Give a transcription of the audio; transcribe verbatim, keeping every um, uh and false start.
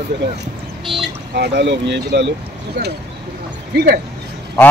हाँ डालो, यहीं पे डालो। ठीक है।